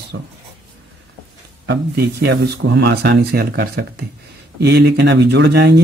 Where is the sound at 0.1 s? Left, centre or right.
Right.